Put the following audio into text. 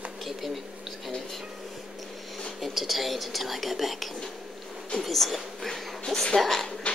Keep him kind of entertained until I go back and visit. What's that?